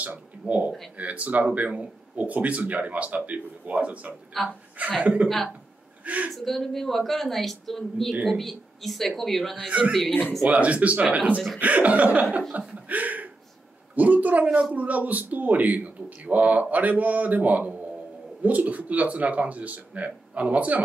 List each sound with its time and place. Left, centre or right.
0.0 s speech: right
4.4 s speech: centre
5.0 s a man's voice: right
6.3 s speech: centre
9.7 s a man's voice: right